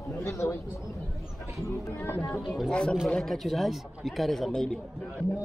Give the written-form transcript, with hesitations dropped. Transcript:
Feel the weight. When something like catches your eyes, you carry some maybe.